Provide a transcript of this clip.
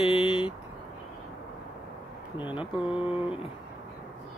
Yan na po.